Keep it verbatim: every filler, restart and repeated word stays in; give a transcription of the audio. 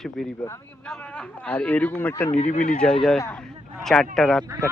বেড়িবাঁধ। আর এরকম একটা নিরিবিলি জায়গায় চারটা রাত।